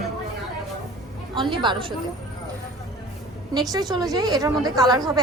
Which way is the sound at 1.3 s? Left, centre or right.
Centre.